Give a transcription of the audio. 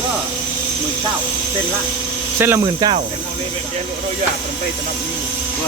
ก็19,000เส้นละ เส้นละ19,000 เส้นละ 8 ตนนี้